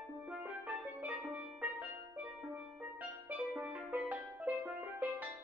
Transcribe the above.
(no speech)